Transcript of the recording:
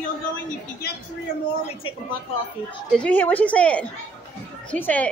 Going. If you get three or more, we take a buck off each. Did you hear what she said? She said.